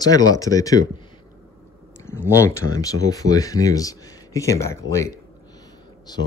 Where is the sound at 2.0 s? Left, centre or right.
Centre.